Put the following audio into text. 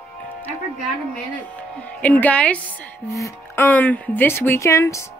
I forgot a minute. And guys, this weekend,